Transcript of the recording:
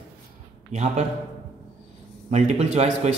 यहाँ पर multiple choice.